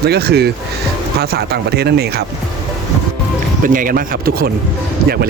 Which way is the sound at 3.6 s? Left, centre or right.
Right.